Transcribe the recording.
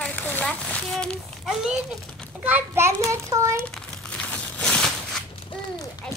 Our collection. I got Bennett toy. Ooh, I